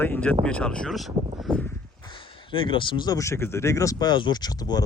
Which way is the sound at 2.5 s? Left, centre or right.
Left.